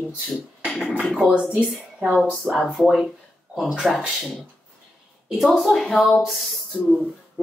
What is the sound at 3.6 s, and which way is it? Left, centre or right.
Speech, centre.